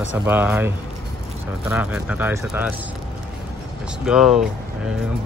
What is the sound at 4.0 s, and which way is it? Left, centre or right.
Speech, centre.